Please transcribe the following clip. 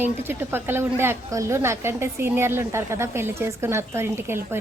ఇంటి చుట్టుపక్కల ఉండే అక్కోళ్ళు నాకంటే సీనియర్లు ఉంటారు కదా, పెళ్లి చేసుకుని అత్త ఇంటికి వెళ్ళిపోయిన.